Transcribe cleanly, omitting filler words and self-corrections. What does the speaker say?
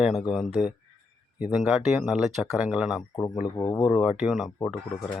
எனக்கு வந்து இதுங்காட்டியும் நல்ல சக்கரங்களை நான் உங்களுக்கு ஒவ்வொரு வாட்டியும் நான் போட்டு கொடுக்குறேன்.